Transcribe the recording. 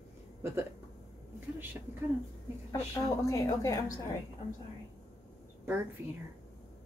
With the, you gotta show. Oh, okay, I'm sorry. I'm sorry. Bird feeder.